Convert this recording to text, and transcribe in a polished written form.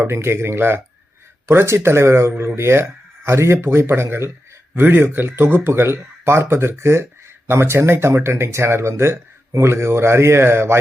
அப்படின்னு கேட்குறீங்களா? புரட்சி தலைவர் அவர்களுடைய அரிய புகைப்படங்கள், வீடியோக்கள், தொகுப்புகள் பார்ப்பதற்கு நம்ம சென்னை தமிழ் ட்ரெண்டிங் சேனல் வந்து உங்களுக்கு ஒரு அரிய வாய்ப்பு.